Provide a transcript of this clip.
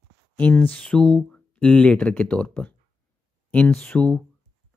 Insulator के तौर पर, इंसुलेटर।